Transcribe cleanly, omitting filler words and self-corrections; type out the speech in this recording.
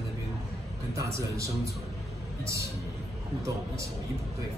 那边跟大自然生存，一起互动，一起弥补对方。